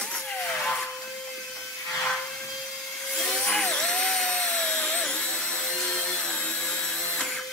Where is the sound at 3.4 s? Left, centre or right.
Centre.